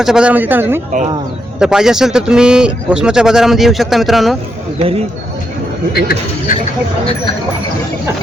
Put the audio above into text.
बाजारामध्ये येता ना तुम्ही? तर पाहिजे असेल तर तुम्ही वसमतच्या बाजारामध्ये येऊ शकता मित्रांनो. घरी.